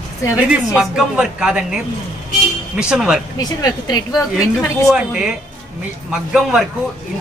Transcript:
ఇది మగ్గం వర్క్ కాదండి, machine work. Machine work, thread work. ఎందుకు అంటే మగ్గం వర్క్.